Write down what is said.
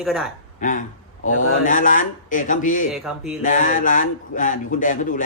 ก็ได้ โอ้ แล้วก็ นะร้านเอกคัมภีร์ เอกคัมภีร์เลย นะร้านอยู่คุณแดงเขาดูแล